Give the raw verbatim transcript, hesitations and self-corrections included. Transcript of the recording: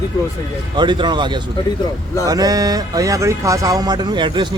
Close થઈ જાય. અઢી ત્રણ વાગ્યા સુધી. અઢી ત્રણ. અને અહીંયા આગળ ખાસ આવવા માટેનું એડ્રેસની.